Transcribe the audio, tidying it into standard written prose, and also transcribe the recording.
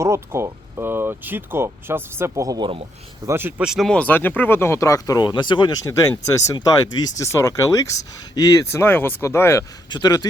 Коротко, чітко, зараз все поговоримо. Значить, почнемо з задньоприводного трактору. На сьогоднішній день це Sintai 240 LX, і ціна його складає